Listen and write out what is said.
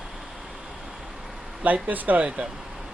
Light paste colour এটা।